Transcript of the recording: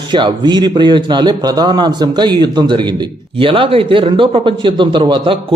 Russia వీరి ప్రయోజనాలే ప్రధానాంశంగా ఈ యుద్ధం జరిగింది. ఎలాగైతే రెండో ప్రపంచ యుద్ధం తరువాత